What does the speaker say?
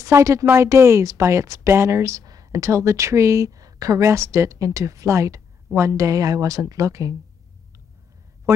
Cited my days by its banners until the tree caressed it into flight one day I wasn't looking. For.